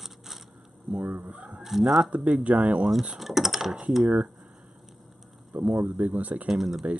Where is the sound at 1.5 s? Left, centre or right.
Centre.